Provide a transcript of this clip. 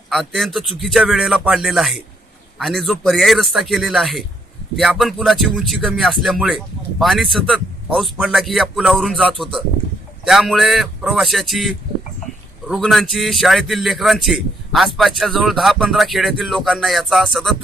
अत्यंत चुकीच्या वेळेला पाडलेला आहे आणि जो पर्यायी रस्ता केलेला आहे त्या पण पुलाची उंची कमी असल्यामुळे पाणी सतत पाऊस पडला की या पुलावरून जात होतं. त्यामुळे प्रवाशाची, रुग्णांची, शाळेतील लेकरांची, आसपासच्या जवळ 10-15 खेड्यातील लोकांना याचा सतत.